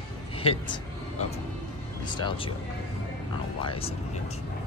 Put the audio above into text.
Hit of nostalgia. I don't know why I said hit.